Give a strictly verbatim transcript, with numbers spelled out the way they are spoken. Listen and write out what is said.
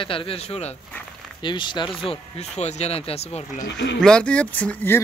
Qaytarib berishaveradi. Yeb ichishlari zo'r, yuz foiz garantiyasi bor bularni. Ularni yeb yeb.